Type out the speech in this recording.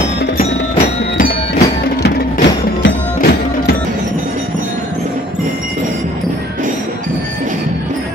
(no speech)